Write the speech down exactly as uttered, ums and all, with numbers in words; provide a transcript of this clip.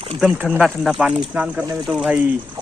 एकदम ठंडा ठंडा पानी, स्नान करने में तो भाई।